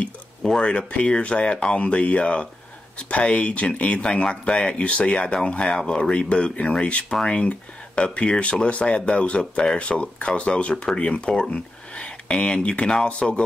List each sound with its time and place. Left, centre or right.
0.6 s speech: left
11.2 s speech: centre
11.5 s speech: left